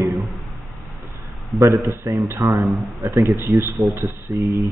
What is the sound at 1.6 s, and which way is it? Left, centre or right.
Speech, right.